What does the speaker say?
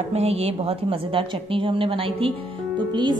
में है ये बहुत ही मज़ेदार चटनी जो हमने बनाई थी। तो प्लीज़।